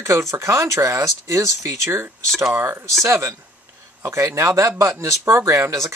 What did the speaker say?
Code for contrast is feature star 7. Okay, now that button is programmed as a